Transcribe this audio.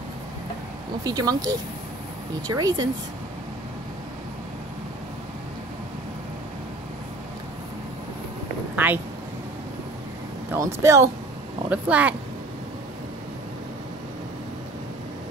Want to feed your monkey? Eat your raisins. Hi. Don't spill. Hold it flat.